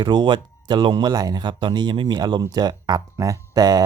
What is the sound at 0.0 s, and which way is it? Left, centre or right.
Speech, right.